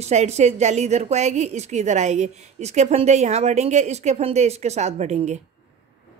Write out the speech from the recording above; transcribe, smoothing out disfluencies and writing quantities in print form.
इस साइड से जाली इधर को आएगी, इसकी इधर आएगी, इसके फंदे यहाँ बढ़ेंगे, इसके फंदे इसके साथ बढ़ेंगे।